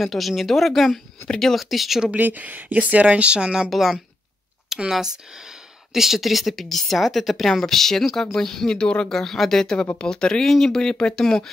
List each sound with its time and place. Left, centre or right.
0.0 s a woman's voice: centre
1.2 s speech: centre
1.5 s a woman's voice: centre
2.1 s speech: right
3.7 s a woman's voice: centre
4.6 s a sound: centre
5.9 s a woman's voice: centre
8.7 s speech: left
9.1 s speech: centre
10.4 s speech: centre